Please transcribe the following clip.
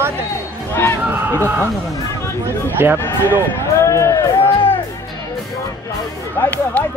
Wieder dran. Yep. Weiter, weiter.